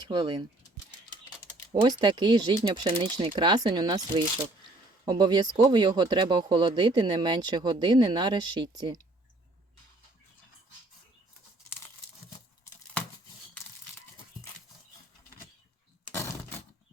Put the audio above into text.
Хвилин. Ось такий житньо-пшеничний красень у нас вийшов. Обов'язково його треба охолодити не менше години на решітці.